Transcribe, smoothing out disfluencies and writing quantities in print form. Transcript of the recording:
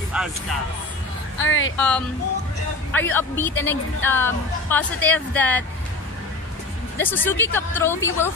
Azkals. All right. Are you upbeat and positive that the Suzuki Cup trophy will